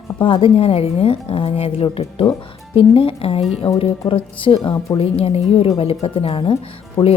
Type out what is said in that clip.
അപ്പോൾ അത് ഞാൻ അരിഞ്ഞ് ഞാൻ ഇതിലോട്ടിട്ടു. പിന്നെ ഈ ഒരു കുറച്ച് പുളി ഞാൻ ഈ ഒരു വലിപ്പത്തിനാണ് പുളി.